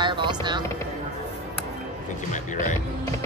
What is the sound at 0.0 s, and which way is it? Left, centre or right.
Music, centre.